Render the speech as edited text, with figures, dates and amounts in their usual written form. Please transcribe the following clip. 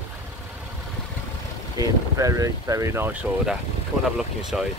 In very, very nice order. Come and have a look inside.